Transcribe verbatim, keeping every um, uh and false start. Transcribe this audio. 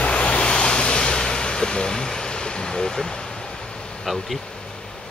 Good morning, guten Morgen, howdy.